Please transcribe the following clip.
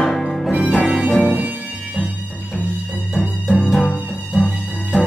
(no speech)